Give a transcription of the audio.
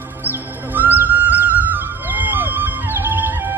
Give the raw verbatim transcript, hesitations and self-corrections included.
(no speech)